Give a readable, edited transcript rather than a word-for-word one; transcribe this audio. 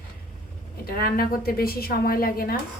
এটা রান্না করতে বেশি সময় লাগে না।